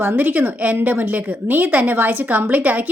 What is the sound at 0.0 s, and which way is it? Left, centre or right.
A woman's voice, right.